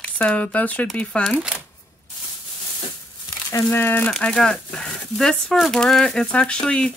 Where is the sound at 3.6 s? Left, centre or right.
Left.